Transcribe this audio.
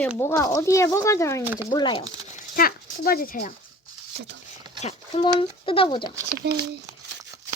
뭐가 어디에 뭐가 들어있는지 몰라요. 자, 뽑아주세요. 자, 한번 뜯어보죠. 제발.